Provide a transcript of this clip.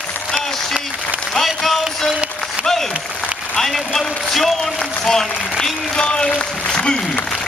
Extra Schicht 2012. Eine Produktion von Ingolf Früh.